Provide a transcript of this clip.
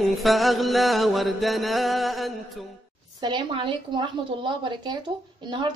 فأغلى وردنا أنتم. السلام عليكم ورحمة الله وبركاته. النهاردة.